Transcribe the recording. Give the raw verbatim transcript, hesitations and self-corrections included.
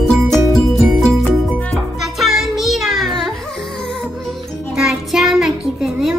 ¡Tachán, mira! ¡Tachán, aquí tenemos!